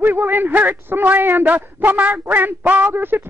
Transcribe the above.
We will inherit some land from our grandfathers. It's